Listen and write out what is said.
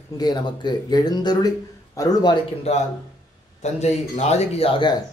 இங்கே நமக்கு எழுந்தருளி அருள்பாலிக்கின்றாள். தஞ்சை நாயகியாக.